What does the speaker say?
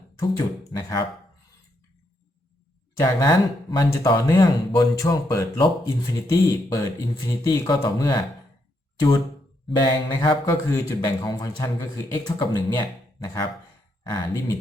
ทุกจุดนะครับ จากนั้นมันจะต่อเนื่องบนช่วงเปิดลบ infinity เปิด infinity ก็ต่อเมื่อจุดแบ่งนะครับก็คือจุดแบ่งของฟังก์ชันก็คือ x เท่ากับ1เนี่ยนะครับลิมิต